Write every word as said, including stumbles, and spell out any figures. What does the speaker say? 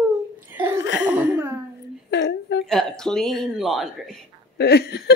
Uh, clean laundry.